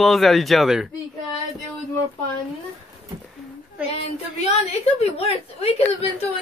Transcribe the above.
Clothes at each other? Because it was more fun. And to be honest, it could be worse. We could have been throwing.